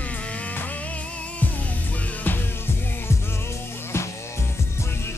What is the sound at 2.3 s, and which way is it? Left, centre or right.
Music, left.